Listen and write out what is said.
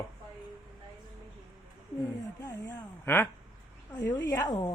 นี่ใช่ยาว ฮะ อายุยาโอ